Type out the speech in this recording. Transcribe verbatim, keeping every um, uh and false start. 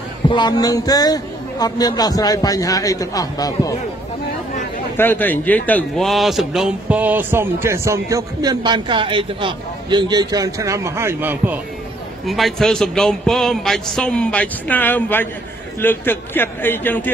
ប្លន់នឹងទេ អត់មានដោះស្រាយបញ្ហាអីទាំងអស់បាទបង។ ត្រូវតែនិយាយទៅវសំណូមពរសុំចេះសុំចុះ គ្មានបានការអីទាំងអស់។ យើងនិយាយច្រើនឆ្នាំមកហើយបងប្អូន មិនបាច់ធ្វើសំណូមពរ មិនបាច់សុំ មិនបាច់ស្នើ មិនបាច់លើកទឹកចិត្តអីចឹងទៀត។